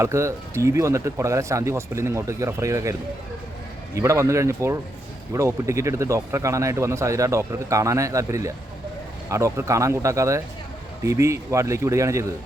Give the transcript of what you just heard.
ആൾക്ക് TB വന്നിട്ട് കൊടകര ശാന്തി ഹോസ്പിറ്റലിൽ നിന്ന് ഇങ്ങോട്ടേക്ക് റെഫർ ചെയ്തൊക്കെയായിരുന്നു. ഇവിടെ വന്നു കഴിഞ്ഞപ്പോൾ ഇവിടെ OP ticket എടുത്ത് ഡോക്ടറെ കാണാനായിട്ട് വന്ന സാഹചര്യം ആ ഡോക്ടർക്ക് കാണാനേ താല്പര്യമില്ല. ആ ഡോക്ടർ കാണാൻ കൂട്ടാക്കാതെ TB വാർഡിലേക്ക് വിടുകയാണ് ചെയ്തത്.